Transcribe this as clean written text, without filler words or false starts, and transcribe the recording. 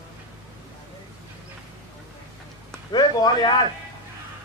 ए ball यार.